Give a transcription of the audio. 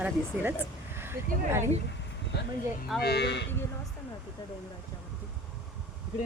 दिसेलच. आणि म्हणजे वरती गेलो असतो ना तिथं डोंगराच्या वरती.